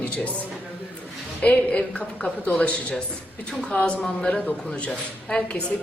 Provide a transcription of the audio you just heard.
İneceğiz. Ev ev kapı kapı dolaşacağız. Bütün kazmanlara dokunacağız. Herkese.